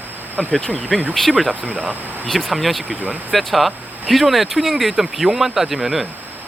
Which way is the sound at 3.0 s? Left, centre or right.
Right.